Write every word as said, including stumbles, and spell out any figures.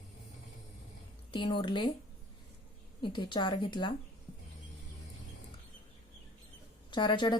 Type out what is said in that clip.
तीन उरले, इथे चार घेतला. चाराच्या.